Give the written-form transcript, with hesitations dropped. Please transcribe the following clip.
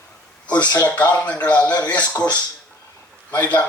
ஒரு சில காரணங்களால் ரேஸ் கோர்ஸ் மைதானம்.